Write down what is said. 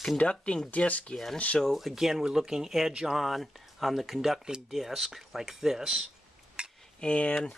Conducting disc in. So again, we're looking edge on the conducting disc like this. And